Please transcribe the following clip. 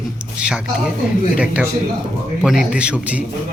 শাক দিয়ে। এটা একটা পনির দিয়ে সবজি।